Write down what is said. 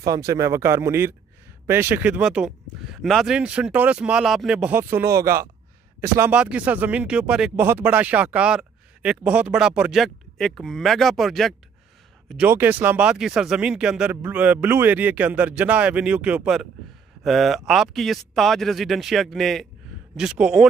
Farm से मैं वकार मुनीर पेश खिदमत हूँ। नाज़रीन, सेंटोरस माल आपने बहुत सुना होगा। इस्लामाबाद की सरज़मीन के ऊपर एक बहुत बड़ा शाहकार, एक बहुत बड़ा प्रोजेक्ट, एक मेगा प्रोजेक्ट जो कि इस्लामाबाद की सरज़मीन के अंदर ब्लू एरिया के अंदर जना एवेन्यू के ऊपर आपकी इस ताज रेजिडेंशिया ने जिसको ओन।